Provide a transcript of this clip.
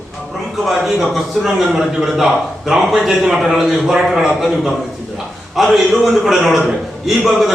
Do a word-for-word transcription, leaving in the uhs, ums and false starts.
ಪ್ರಮುಖವಾಗಿ ಈಗ ಕಸ್ತೂರಿರಂಗನ್ ವರದಿ ವಿರುದ್ಧ ಗ್ರಾಮ ಪಂಚಾಯತಿ ಮಟ್ಟಗಳಲ್ಲಿ ಹೋರಾಟಗಳಂತ ನೀವು ಗಮನಿಸಿದ್ದೀರಾ. ಆದ್ರೆ ಎಲ್ಲೋ ಒಂದು ಕಡೆ ನೋಡಿದ್ರೆ ಈ ಭಾಗದ.